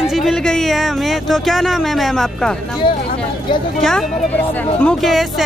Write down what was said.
जी मिल गई है हमें। तो क्या नाम है मैम आपका? क्या? मुकेश।